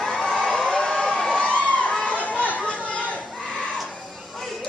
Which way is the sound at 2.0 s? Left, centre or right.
Left.